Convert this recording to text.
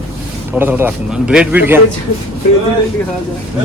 थोडा थोडा दाखवून आणि ब्रेड बीट घ्या.